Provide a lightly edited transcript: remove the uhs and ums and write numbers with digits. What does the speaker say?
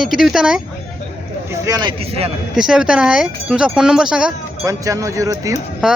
किती वितान आहे? तिसऱ्या नाही, तिसऱ्या नाही. तिसऱ्या वितान आहे. तुमचा फोन नंबर सांगा. 9503. हा.